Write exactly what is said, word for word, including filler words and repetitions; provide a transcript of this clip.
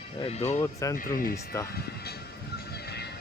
До центру міста.